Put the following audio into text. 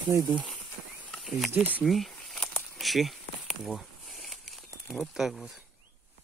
Найду. И здесь ничего. Вот так вот.